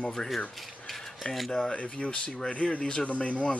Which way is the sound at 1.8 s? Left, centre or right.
Left.